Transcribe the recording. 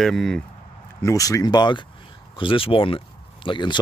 No sleeping bag, because this one, like in